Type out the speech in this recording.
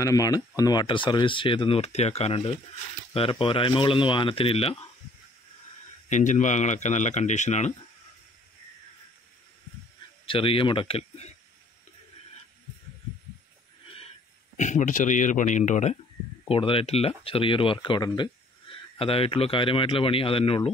വാഹനമാണ്. ഒന്ന് water service ചെയ്തൊന്ന് വൃത്തിയാക്കാനുണ്ട്. വേറെ പോരായ്മകളൊന്നും വാഹനത്തിനില്ല. എൻജിൻ ഭാഗങ്ങളൊക്കെ നല്ല കണ്ടീഷനാണ്. ചെറിയ മുടക്കിൽ ഇവിടെ ചെറിയൊരു പണിയുണ്ട്. ഇവിടെ കൂടുതലായിട്ടില്ല, ചെറിയൊരു വർക്ക് അവിടെ ഉണ്ട്. അതായിട്ടുള്ള കാര്യമായിട്ടുള്ള പണി അതന്നെ ഉള്ളൂ.